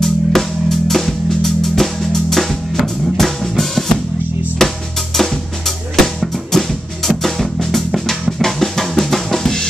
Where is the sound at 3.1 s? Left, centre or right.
Centre.